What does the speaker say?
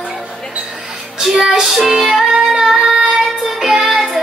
Just you and I together.